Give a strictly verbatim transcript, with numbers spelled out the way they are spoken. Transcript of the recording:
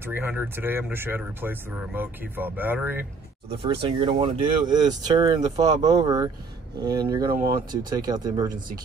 three hundred. Today I'm going to show you how to replace the remote key fob battery. So the first thing you're going to want to do is turn the fob over, and you're going to want to take out the emergency key.